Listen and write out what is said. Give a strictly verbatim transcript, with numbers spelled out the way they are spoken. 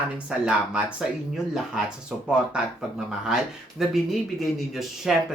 Salamat sa inyong lahat sa suporta at pagmamahal na binibigay ninyo syempre.